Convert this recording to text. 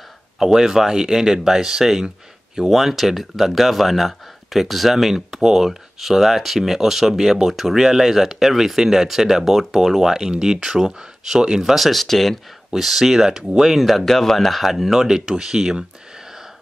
However, he ended by saying he wanted the governor to examine Paul so that he may also be able to realize that everything they had said about Paul were indeed true. So in verses 10, we see that when the governor had nodded to him,